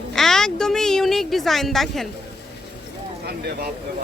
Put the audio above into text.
একদমই unique design দেখেন।